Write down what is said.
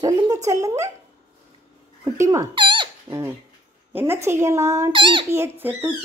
சொல்லுங்க சொல்லுங்க குட்டிமா. என்ன செய்யலாம்? டிபிஹெச்.